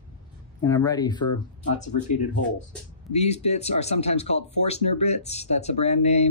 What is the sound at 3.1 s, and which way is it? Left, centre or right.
Speech, left.